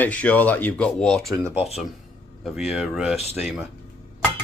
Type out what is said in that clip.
Make sure that you've got water in the bottom of your steamer.